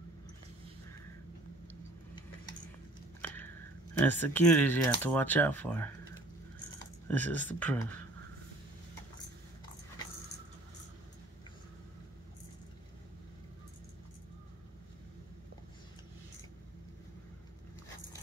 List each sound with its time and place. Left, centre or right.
3.2 s a sound: centre
4.0 s speech: centre
7.1 s speech: centre